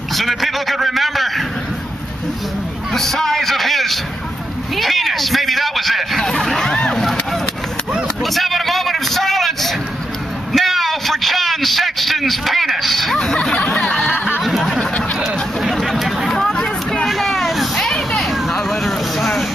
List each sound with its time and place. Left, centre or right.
0.1 s vehicle: centre
2.9 s vehicle: centre
8.2 s vehicle: centre
10.5 s a sound: centre
13.2 s a sound: centre
13.7 s snicker: centre
14.4 s a sound: centre
16.3 s hubbub: centre
16.5 s chatter: centre
17.1 s vehicle: centre